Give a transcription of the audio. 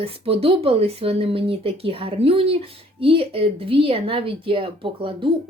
Сподобались вони мені такі гарнюні, і дві я навіть покладу.